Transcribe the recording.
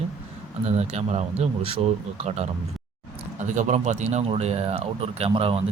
அந்த கேமரா வந்து உங்களுக்கு ஷோ காட்ட ஆரம்பிக்கும். அதுக்கப்புறம் பார்த்தீங்கன்னா உங்களுடைய அவுட்டோர் கேமரா வந்து.